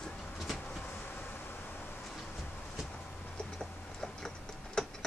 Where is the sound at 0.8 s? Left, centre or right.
Left.